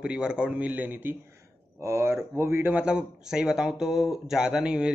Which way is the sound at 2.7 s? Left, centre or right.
Centre.